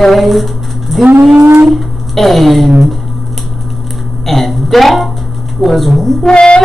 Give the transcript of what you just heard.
The end. And that was way.